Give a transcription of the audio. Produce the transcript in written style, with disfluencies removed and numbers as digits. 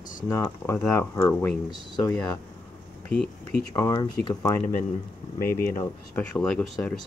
It's not without her wings. So yeah, Peach arms, you can find them in maybe in a special Lego set or